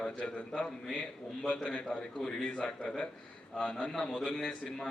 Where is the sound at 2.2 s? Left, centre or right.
Centre.